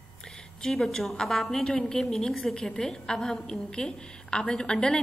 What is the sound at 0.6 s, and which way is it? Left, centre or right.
A woman's voice, centre.